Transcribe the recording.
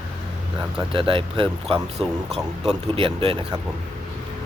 แล้วก็จะได้เพิ่มความสูงของต้นทุเรียนด้วยนะครับผม